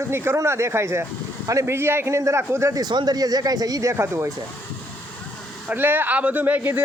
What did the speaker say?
ખેડૂતની કરુણા દેખાય છે અને બીજી આંખની અંદર આ કુદરતી સૌંદર્ય જે કાંઈ છે એ દેખાતું હોય છે. એટલે આ બધું મેં કીધું.